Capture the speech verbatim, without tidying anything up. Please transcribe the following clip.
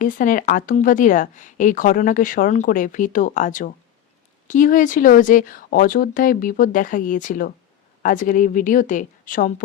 পাকিস্তানের আতঙ্কবাদীরা এই ঘটনাকে স্মরণ করে ভীত আজও। কি হয়েছিল যে অযোধ্যায় বিপদ দেখা গিয়েছিল, আজকের এই ভিডিওতে সম্পূর্ণ।